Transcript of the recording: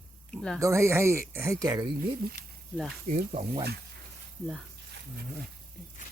เหรอ ต้องให้แก่กันอีกนิด เหรอ อีกสัก2 วัน เหรอ